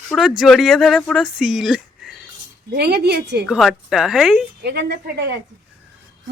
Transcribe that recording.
পুরো জড়িয়ে ধরে পুরো সিল ভেঙে দিয়েছে ঘরটা। হেই, এখান থেকে ফেটে গেছে।